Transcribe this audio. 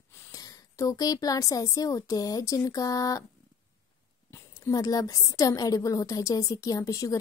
तो कई प्लांट्स ऐसे होते हैं जिनका मतलब स्टेम एडिबल होता है, जैसे कि यहाँ पे शुगर।